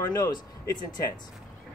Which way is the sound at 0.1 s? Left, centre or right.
Left.